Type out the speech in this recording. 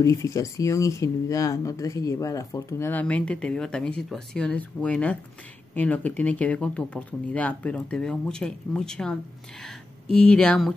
Purificación, ingenuidad, no te dejes llevar. Afortunadamente te veo también situaciones buenas en lo que tiene que ver con tu oportunidad, pero te veo mucha, mucha ira, mucha.